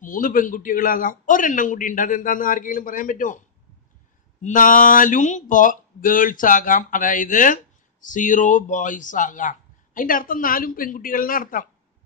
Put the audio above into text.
മൂന്ന് പെൺകുട്ടികളാകാം, ഒരെണ്ണം കൂടി ഉണ്ട്. അതെന്താന്ന് ആർക്കെങ്കിലും പറയാൻ പറ്റുമോ? നാലും ഗേൾസ് ആകാം, അതായത് 0 ബോയ്സ് ആകാം. അതിന്റെ അർത്ഥം നാലും പെൺകുട്ടികളുടെ അർത്ഥം.